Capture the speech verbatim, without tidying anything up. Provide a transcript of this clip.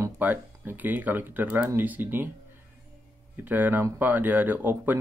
Empat. Okey, kalau kita run di sini, kita nampak dia ada open.